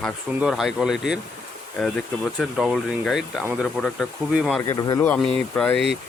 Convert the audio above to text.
সুন্দর হাই কোয়ালিটির, দেখতে পাচ্ছেন double ring guide. আমাদের প্রোডাক্টটা খুবই মার্কেট ভ্যালু। আমি প্রায়